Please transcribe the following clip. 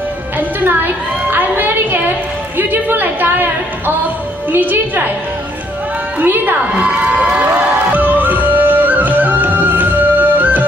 And tonight, I'm wearing a beautiful attire of Miji tribe, Midam.